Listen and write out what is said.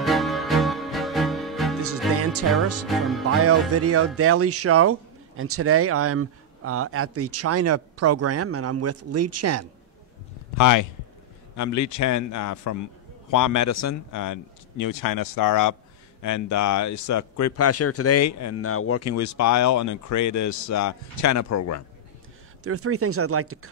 This is Dan Terrace from BioVideo Daily Show, and today I'm at the China program, and I'm with Li Chen. Hi, I'm Li Chen from Hua Medicine, a new China startup, and it's a great pleasure today and working with Bio and create this China program. There are three things I'd like to